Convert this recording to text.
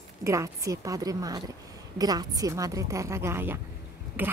Grazie Padre e Madre, grazie Madre Terra Gaia.